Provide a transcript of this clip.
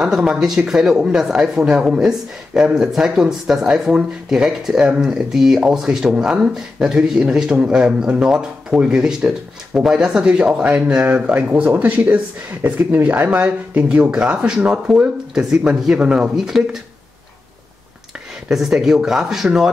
Andere magnetische Quelle um das iPhone herum ist, zeigt uns das iPhone direkt die Ausrichtung an, natürlich in Richtung Nordpol gerichtet. Wobei das natürlich auch ein großer Unterschied ist. Es gibt nämlich einmal den geografischen Nordpol, das sieht man hier, wenn man auf i klickt. Das ist der geografische